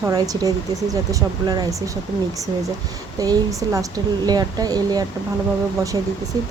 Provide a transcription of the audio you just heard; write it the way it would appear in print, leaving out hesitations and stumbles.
ছড়াই ছিটিয়ে দিতেছি যাতে সবগুলো রাইসের সাথে মিক্স হয়ে যায়। তো এই হচ্ছে লাস্টের লেয়ারটা, এই লেয়ারটা ভালোভাবে বসাই দিতেছি।